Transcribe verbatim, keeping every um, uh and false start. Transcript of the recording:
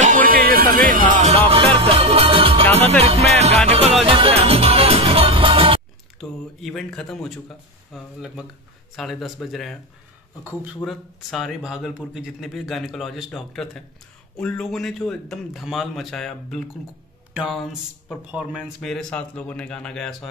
भागलपुर के ये सभी डॉक्टर्स हैं, ज़्यादातर इसमें गायनेकोलॉजिस्ट हैं। तो इवेंट ख़त्म हो चुका, लगभग साढ़े दस बज रहे हैं। खूबसूरत सारे भागलपुर के जितने भी गायनेकोलॉजिस्ट डॉक्टर थे उन लोगों ने जो एकदम धमाल मचाया, बिल्कुल डांस परफॉर्मेंस, मेरे साथ लोगों ने गाना गाया।